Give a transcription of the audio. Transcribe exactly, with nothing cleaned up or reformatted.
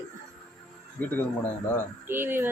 வீட்டுக்கு எதுவும் போனாங்களா? டிவி.